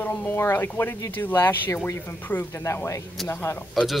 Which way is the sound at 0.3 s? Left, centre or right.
Left.